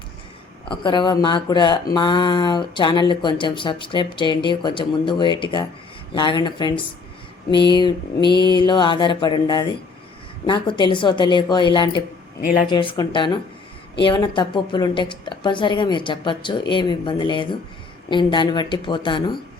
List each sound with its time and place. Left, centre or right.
0.7 s a woman's voice: centre